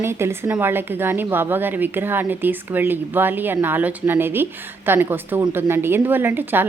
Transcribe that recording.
తెలిసిన వాళ్ళకి కానీ బాబాగారి విగ్రహాన్ని తీసుకువెళ్ళి ఇవ్వాలి అన్న ఆలోచన అనేది తనకు వస్తూ ఉంటుందండి. ఎందువల్లంటే చాలా